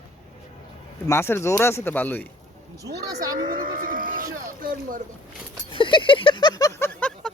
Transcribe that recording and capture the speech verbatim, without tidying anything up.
মাছের জোর আছে তো ভালোই। জোর আছে, আমি মনে করছি কি বিশাল।